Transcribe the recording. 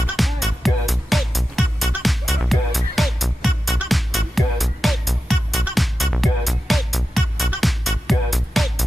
(no speech)